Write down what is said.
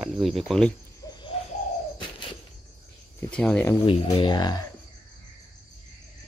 Bạn gửi về Quảng Ninh. Tiếp theo thì em gửi về.